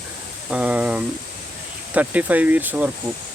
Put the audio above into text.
35 years వరకు.